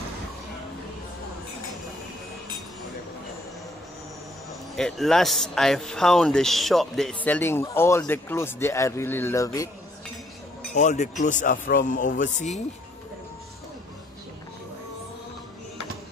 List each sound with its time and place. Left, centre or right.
4.5 s speech: centre
10.7 s speech: left